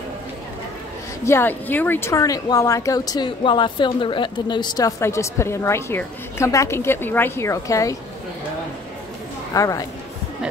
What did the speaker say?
Yeah, you return it while I film the new stuff they just put in right here. Come back and get me right here, okay? All right.